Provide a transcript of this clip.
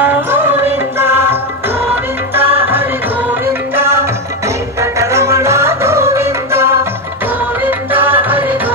Govinda Govinda Hari Govinda Venkataramana Govinda Govinda Hari.